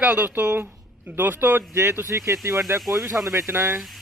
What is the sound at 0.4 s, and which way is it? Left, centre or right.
Speech, right.